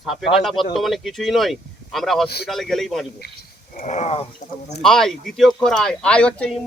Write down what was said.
সাপে কাটা বর্তমানে কিছুই নয়, আমরা হসপিটালে গেলেই বাঁচবো। আই, দ্বিতীয় অক্ষর I. I হচ্ছে।